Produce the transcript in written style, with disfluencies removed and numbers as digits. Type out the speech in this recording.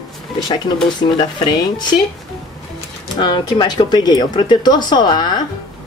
Vou deixar aqui no bolsinho da frente. O que mais que eu peguei? O protetor solar.